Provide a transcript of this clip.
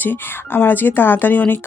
আমার আজকে তাড়াতাড়ি অনেক।